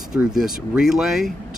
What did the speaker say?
Through this relay.